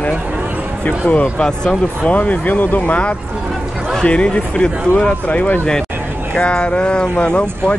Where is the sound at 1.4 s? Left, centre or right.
Centre.